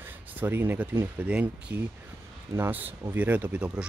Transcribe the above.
stvari in negativnih vedenj, ki nas ovirajo, da bi dobro.